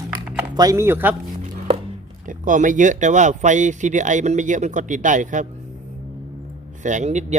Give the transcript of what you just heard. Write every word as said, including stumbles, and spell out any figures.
ไฟมีอยู่ครับ แต่ก็ไม่เยอะแต่ว่าไฟ ซี ดี ไอ มันไม่เยอะมันก็ติดได้ครับ แสงนิดเดียว